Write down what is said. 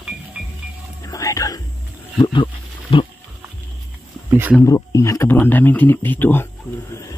Mga idol. Bro, bro, bro. Please lang bro, ingat ka bro, ang daming tinik dito oh.